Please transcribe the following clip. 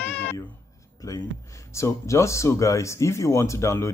The video playing. So just so guys, if you want to download